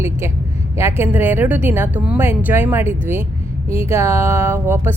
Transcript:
ಯಾಕೆಂದರೆ 2 ದಿನ ತುಂಬ ಎಂಜಾಯ್ ಮಾಡಿದ್ವಿ. ಈಗ ವಾಪಸ್.